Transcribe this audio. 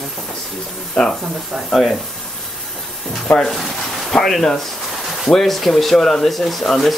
Excuse me. Oh. It's on the side. Okay. Pardon us. Can we show it on this? On this?